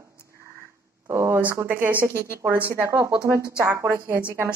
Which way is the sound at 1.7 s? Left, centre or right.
Right.